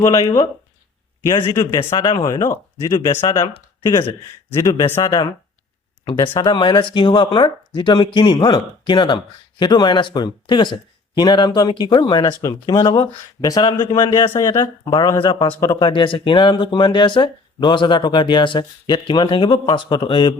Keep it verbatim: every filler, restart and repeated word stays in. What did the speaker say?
লাগিব? ইয়াৰ যিটো বেচা দাম হয় ন, যিটো বেচা দাম, ঠিক আছে, যিটো বেচা দাম, বেচা দাম মাইনাছ কি হ'ব আপোনাৰ? যিটো আমি কিনিম হয় ন, কিনা দাম, সেইটো মাইনাছ কৰিম, ঠিক আছে। কিনা দামটো আমি কি কৰিম? মাইনাছ কৰিম। কিমান হ'ব? বেচা দামটো কিমান দিয়া আছে ইয়াতে? বাৰ হেজাৰ পাঁচশ টকা দিয়া আছে। কিনা দামটো কিমান দিয়া আছে? দহ হাজাৰ টকা দিয়া আছে। ইয়াত কিমান থাকিব? পাঁচশ।